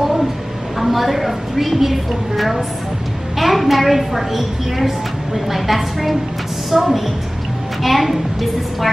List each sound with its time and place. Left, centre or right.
0.7 s a woman's voice: centre